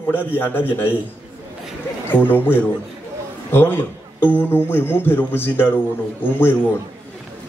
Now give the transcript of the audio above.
Mulabi andabye naye ono omweru ono. Oyo. Ono omweru mumpeera omuzindalo ono omweru ono.